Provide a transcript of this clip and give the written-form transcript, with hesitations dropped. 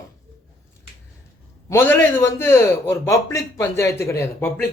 முதல்ல இது வந்து ஒரு பப்ளிக் பஞ்சாயத்து கிடையாது. பப்ளிக்.